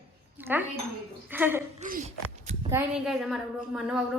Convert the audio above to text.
હા, કાંઈ નહીં ગાઈઝ, અમારા બ્લોગમાં નવા બ્લોગ.